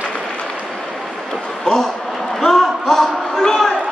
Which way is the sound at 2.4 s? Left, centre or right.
Centre.